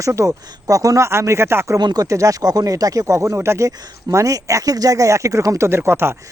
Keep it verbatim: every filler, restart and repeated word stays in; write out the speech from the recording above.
বশত কখনো আমেরিকাতে আক্রমণ করতে যাস, কখনো এটাকে, কখনো ওটাকে, মানে এক এক জায়গায় এক এক রকম তোদের কথা।